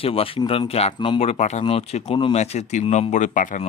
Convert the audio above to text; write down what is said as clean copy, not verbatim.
ওয়াশিংটনকে 8 নম্বরে পাঠানো হচ্ছে, কোনো ম্যাচে 3 নম্বরে পাঠানো।